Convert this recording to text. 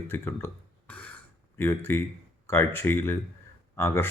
വ്യക്തിക്കുണ്ട്. ഈ വ്യക്തി കാഴ്ചയിൽ.